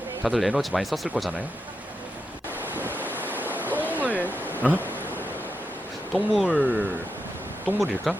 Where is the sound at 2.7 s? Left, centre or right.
Right.